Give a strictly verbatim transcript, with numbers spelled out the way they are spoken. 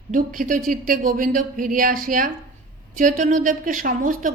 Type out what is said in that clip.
দুঃখিত চিত্তে গোবিন্দ ফিরিয়া আসিয়া চৈতন্যদেবকে সমস্ত।